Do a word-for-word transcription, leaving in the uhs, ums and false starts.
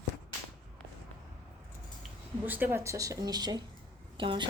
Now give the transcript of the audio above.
বুঝতে পারছো নিশ্চয়ই কেমন।